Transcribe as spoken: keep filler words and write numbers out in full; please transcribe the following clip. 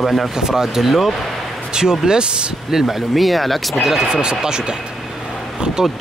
طبعا نوع الكفرات دنلوب tubeless للمعلومية، على عكس موديلات ألفين وستة عشر وتحت. خطوط.